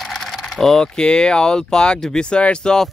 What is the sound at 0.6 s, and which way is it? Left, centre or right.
Speech, centre.